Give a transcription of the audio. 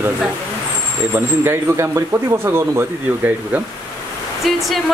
ए भनेपछि गाइडको काम पनि कति वर्ष गर्नुभयो दिदी यो गाइडको काम? त्यो चाहिँ।